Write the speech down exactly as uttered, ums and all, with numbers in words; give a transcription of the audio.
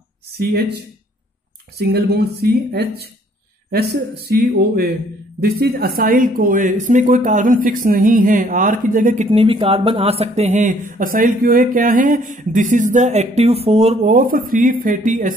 C H single bond C H S C O A, this is acyl CoA. इसमें कोई carbon fix नहीं है, R की जगह कितने भी कार्बन आ सकते हैं। असाइल कोए क्या है? This is the active form of free fatty.